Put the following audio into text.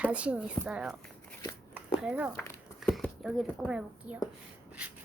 자신 있어요. 그래서 여기를 꾸며볼게요.